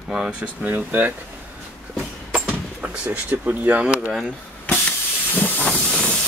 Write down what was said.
Máme 6 minutek. Tak se ještě podíváme ven.